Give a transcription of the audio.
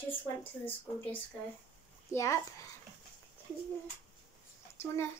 Just went to the school disco. Yep. Do you want to